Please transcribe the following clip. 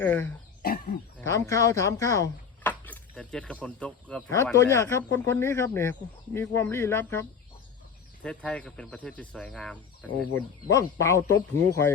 อ ถามข่าวถามข่าว แต่เจ็ดกับฝนตกเกือบทุก หาวัน ตัวยากครับ คนคนนี้ครับเนี่ยมีความลี้ลับครับ ประเทศไทยก็เป็นประเทศที่สวยงาม โอ้บนบ้างเปล่าตบหูข่อย